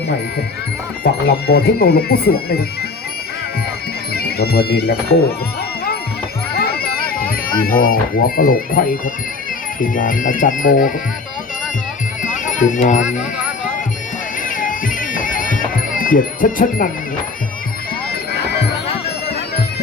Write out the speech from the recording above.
ใหม่ครับฝั่งลำบอลเทคโนโลยีผู้สวงนะครับ น้ำเงินนี่แลมโบ้ครับ ยี่ห้อหัวกะโหลกไข่ครับ ทีมงานอาจารย์โมครับ ทีมงาน เกียรติชัชนันท์ครับ